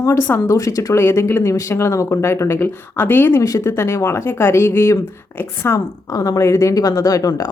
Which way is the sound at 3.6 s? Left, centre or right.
Left.